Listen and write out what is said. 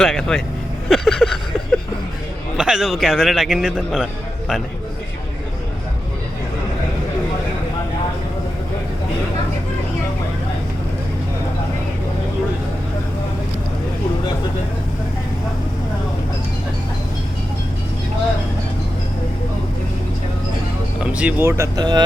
लागला पाहिजे. माझा कॅमेरा टाकीन नाही तर मला पाण्या. आमची बोट आता.